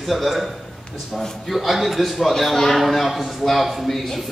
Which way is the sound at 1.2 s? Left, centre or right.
Centre.